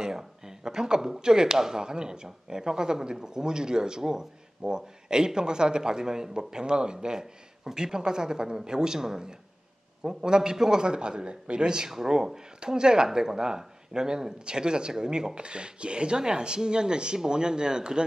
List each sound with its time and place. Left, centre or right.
0.7 s speech: right